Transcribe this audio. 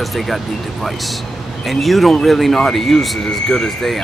They got the device. And you don't really know how to use it as good as they.